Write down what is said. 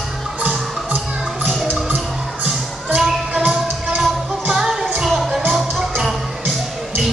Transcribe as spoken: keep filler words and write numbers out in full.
กลอกกลอกกลอกพวกม้าเราชอบกระลอกกลับ